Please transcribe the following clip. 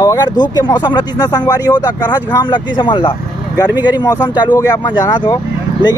अगर धूप के मौसम रहतीस ना संगवारी हो तो करहज घाम लगतीस हमन ला। गर्मी घरी मौसम चालू हो गया, आप मन जानत हो। लेकिन।